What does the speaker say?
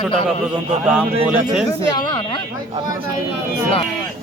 টাকা পর্যন্ত দাম বলেছে।